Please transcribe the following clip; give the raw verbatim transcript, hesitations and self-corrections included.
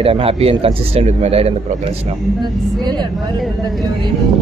I'm happy and consistent with my diet and the progress now. That's really admirable that you are able.